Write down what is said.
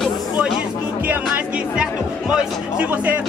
Foi isso que é mais que certo, mas se você